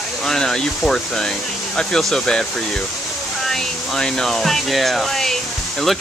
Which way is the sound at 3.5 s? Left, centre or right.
Centre.